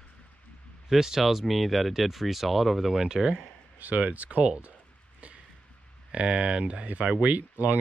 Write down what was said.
This tells me that it did freeze solid over the winter, so it's cold. And if I wait long